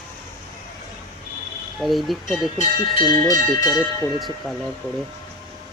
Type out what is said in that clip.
আর এই দিকটা দেখুন কি সুন্দর ডেকোরেট করেছে কালার করে।